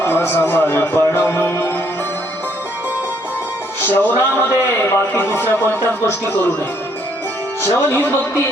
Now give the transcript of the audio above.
समर्पणम. श्रवणामध्ये बाकी दुसऱ्या कोणत्याच गोष्टी करू नये. श्रवण हीच भक्ती.